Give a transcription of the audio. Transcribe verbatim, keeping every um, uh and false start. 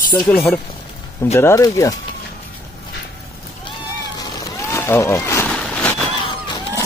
चलो चलो हटो, तुम डरा रहे हो क्या? आओ आओ।